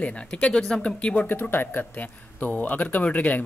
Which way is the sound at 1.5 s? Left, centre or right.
Left.